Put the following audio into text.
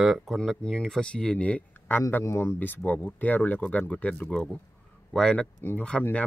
Kon nag ñu ngi fas yéenee ànd ak moom bis boobu, teerule ko gan gu tedd googu. Waaye nag ñu xam ne.